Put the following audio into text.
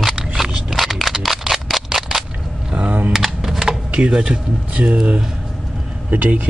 So I just duct taped it. Cubes I took to the daycare.